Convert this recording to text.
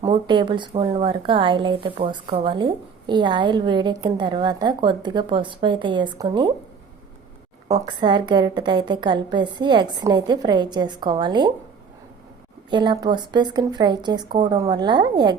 3 table స్పూన్ల వరకు oil అయితే పోసుకోవాలి. ఈ ఆయిల్ వేడెక్కిన తర్వాత కొద్దిగా పసుపు అయితే వేసుకుని ఒకసారి గరిటెతో అయితే కలిపేసి ఎగ్స్ని అయితే ఫ్రై చేసుకోవాలి. ఇలా పసుపు వేసుకుని ఫ్రై చేసుకోవడం వల్ల ఎగ్